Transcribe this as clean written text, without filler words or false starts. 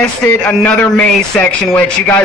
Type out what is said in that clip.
Tested another maze section, which you guys